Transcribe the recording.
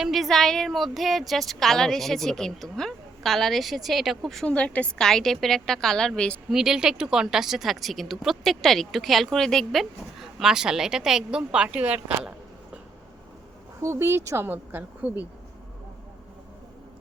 ডিজাইনের মধ্যে just colour এসেছে কিন্তু, হ্যাঁ, কালার এসেছে। এটা খুব সুন্দর একটা স্কাই টাইপের একটা কালার বেস, মিডলটা একটু কন্ট্রাস্টে থাকছে কিন্তু প্রত্যেকটার, একটু খেয়াল করে দেখবেন। মাশাআল্লাহ, এটা তো একদম party wear colour, খুবই চমৎকার, খুবই।